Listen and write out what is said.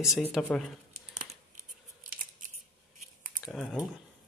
Isso aí tá pra... Caramba.